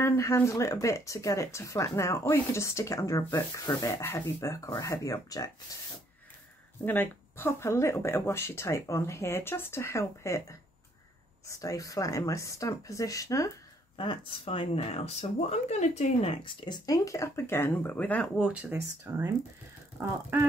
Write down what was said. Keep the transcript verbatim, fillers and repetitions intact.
Handle it a bit to get it to flatten out, or you could just stick it under a book for a bit, a heavy book or a heavy object. I'm going to pop a little bit of washi tape on here just to help it stay flat in my stamp positioner. That's fine now. So what I'm going to do next is ink it up again, but without water this time. I'll add